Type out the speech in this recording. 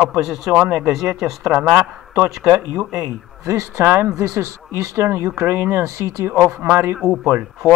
Оппозиционной газете Strana.ua. This time this is eastern Ukrainian city of Mariupol. For